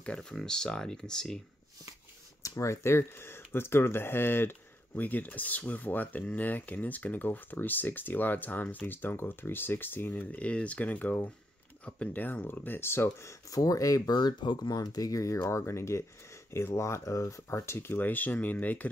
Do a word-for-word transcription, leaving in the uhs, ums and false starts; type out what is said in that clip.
Look at it from the side, you can see right there. Let's go to the head. We get a swivel at the neck, and it's gonna go three sixty. A lot of times these don't go three sixty, and it is gonna go up and down a little bit. So for a bird Pokemon figure, you are gonna get a lot of articulation. I mean, they could